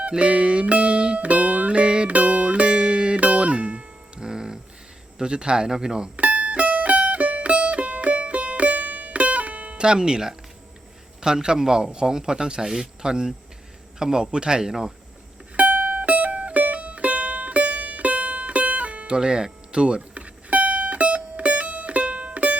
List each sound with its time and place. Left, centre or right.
0.1 s music: right
1.2 s music: right
2.0 s music: right
3.2 s music: right
4.2 s music: right
5.1 s a man's voice: right
6.1 s music: right
9.1 s music: right
9.7 s a man's voice: right
14.7 s speech: centre
15.5 s music: right
19.0 s speech: right
20.1 s music: right